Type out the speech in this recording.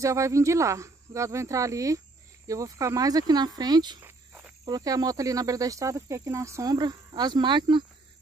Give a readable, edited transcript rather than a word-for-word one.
Já vai vir de lá. O gado vai entrar ali. Eu vou ficar mais aqui na frente. Coloquei a moto ali na beira da estrada, fiquei aqui na sombra. As máquinas.